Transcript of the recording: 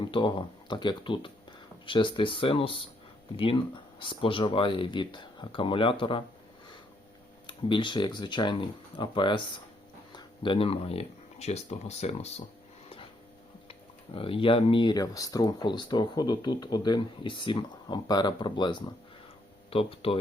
Того, так як тут чистий синус, він споживає від акумулятора більше, як звичайний АПС, де немає чистого синусу. Я міряв струм холостого ходу, тут 1,7 ампера приблизно. Тобто